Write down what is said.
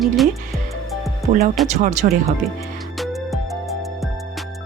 নিলে পোলাওটা ঝরঝরে হবে।